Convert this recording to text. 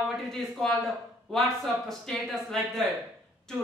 What it is called, WhatsApp status, like that, to